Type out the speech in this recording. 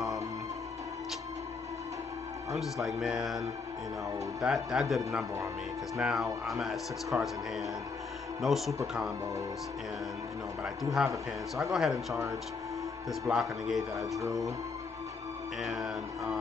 I'm just like, man, you know, that did a number on me, because now I'm at 6 cards in hand, no super combos, and, you know, but I do have a pin, so I go ahead and charge this block on the gate that I drew, and